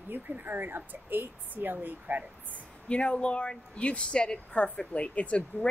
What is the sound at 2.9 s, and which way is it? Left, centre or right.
A woman's voice, left.